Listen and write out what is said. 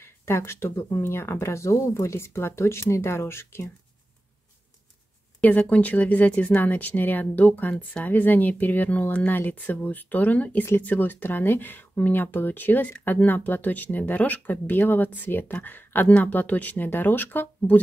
Так, чтобы у меня образовывались платочные дорожки. Я закончила вязать изнаночный ряд до конца. Вязание перевернула на лицевую сторону, и с лицевой стороны у меня получилась одна платочная дорожка белого цвета. Одна платочная дорожка будет.